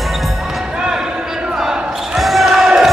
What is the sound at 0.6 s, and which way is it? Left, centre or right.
Basketball bounce, centre.